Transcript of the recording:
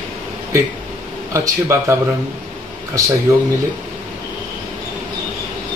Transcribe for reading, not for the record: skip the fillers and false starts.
एक अच्छे वातावरण का सहयोग मिले।